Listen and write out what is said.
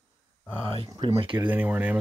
You can pretty much get it anywhere on Amazon.